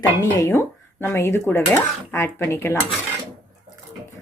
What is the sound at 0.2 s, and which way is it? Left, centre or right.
Speech, left.